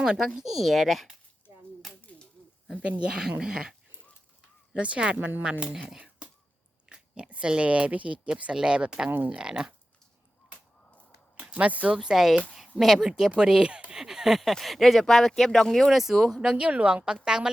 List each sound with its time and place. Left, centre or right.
0.0 s speech: centre
2.8 s speech: right
4.7 s speech: right
6.8 s speech: centre
9.0 s speech: right
9.3 s speech: centre
11.5 s speech: right
12.0 s speech: centre
16.6 s speech: right